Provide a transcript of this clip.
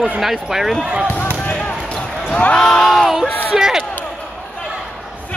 Was nice, Byron. Oh, shit!